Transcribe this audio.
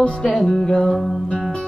And gone.